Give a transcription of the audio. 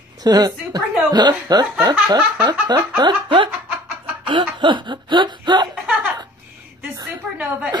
The Supernova. The Supernova.